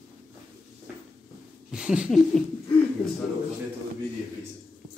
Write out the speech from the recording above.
Stvarno, kad je to bili je pisat.